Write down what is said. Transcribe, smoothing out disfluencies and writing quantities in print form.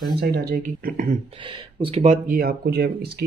Front side आ जाएगी। उसके बाद ये आपको जो है इसकी।